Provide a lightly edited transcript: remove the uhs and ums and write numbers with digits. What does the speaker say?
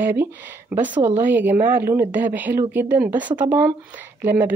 بس والله يا جماعة اللون الذهبي حلو جدا، بس طبعا لما.